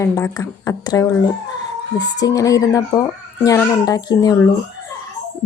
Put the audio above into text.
ഉണ്ടാക്കാം, അത്രയേ ഉള്ളൂ. ജസ്റ്റ് ഇങ്ങനെ ഇരുന്നപ്പോൾ ഞാനത് ഉണ്ടാക്കിയെന്നേ ഉള്ളൂ.